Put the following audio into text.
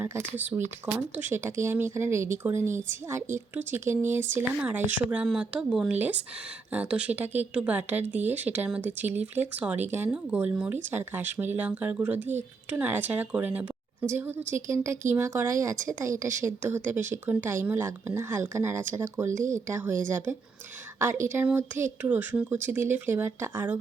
কাছে sweet corn, তো সেটাকেই আমি এখানে রেডি করে নিয়েছি। আর একটু চিকেন নিয়ে এসেছিলাম 250 গ্রাম মতো বোনলেস, তো সেটাকে একটু বাটার দিয়ে সেটার মধ্যে chilli flakes, oregano, গোলমরিচ আর কাশ্মীরি লঙ্কার গুঁড়ো দিয়ে একটু নাড়াচাড়া করে নেব। যেহেতু চিকেনটা কিমা করাই আছে তাই এটা সেদ্ধ হতে বেশিক্ষণ টাইমও লাগবে না, হালকা নাড়াচাড়া করলেই এটা হয়ে যাবে। আর এটার মধ্যে একটু রসুন কুচি দিলে ফ্লেভারটা আরও